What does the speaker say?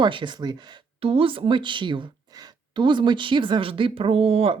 Ваші сни. Туз мечів. Туз мечів завжди про.